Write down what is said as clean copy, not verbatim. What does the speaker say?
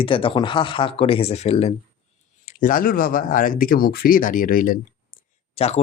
তখন হা হা করে হেসে ফেললেন। লালুর বাবা আর একদিকে মুখ ফিরিয়ে দাঁড়িয়ে রইলেন। চাকর।